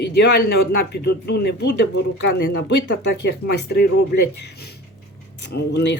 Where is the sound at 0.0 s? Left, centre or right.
Left.